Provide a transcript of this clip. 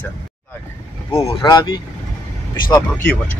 Так, був гравій, пішла бруківочка.